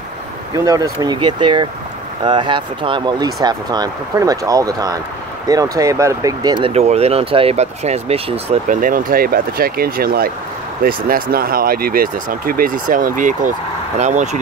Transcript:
You'll notice when you get there, half the time, well, at least half the time, pretty much all the time, they don't tell you about a big dent in the door. They don't tell you about the transmission slipping. They don't tell you about the check engine light. Listen, that's not how I do business. I'm too busy selling vehicles, and I want you to